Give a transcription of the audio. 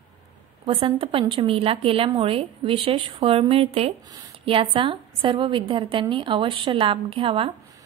वसंत पंचमीला केल्यामुळे विशेष फळ मिळते. याचा सर्व विद्यार्थ्यांनी अवश्य लाभ घ्यावा.